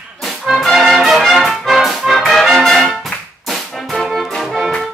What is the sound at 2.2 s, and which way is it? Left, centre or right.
Music, centre.